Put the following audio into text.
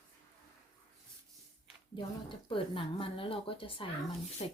เดี๋ยวเราจะเปิดหนังมันแล้วเราก็จะใส่มันใส่